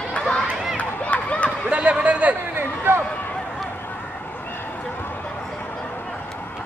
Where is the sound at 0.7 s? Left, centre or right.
Left.